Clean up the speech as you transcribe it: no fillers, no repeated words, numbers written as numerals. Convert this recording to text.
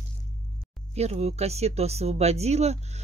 Первую кассету освободила.